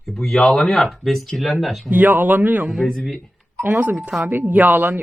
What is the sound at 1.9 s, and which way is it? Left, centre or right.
Speech, right.